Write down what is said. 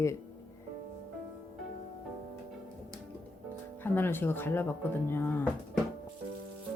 하나를 제가 갈라봤거든요.